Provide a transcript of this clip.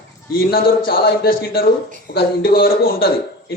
ఈ ఇన్నంత వరకు చాలా ఇంట్రెస్ట్ వింటారు, ఒక ఇంటికి వరకు ఉంటుంది.